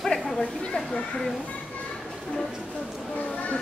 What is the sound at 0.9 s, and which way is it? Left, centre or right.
Speech, centre.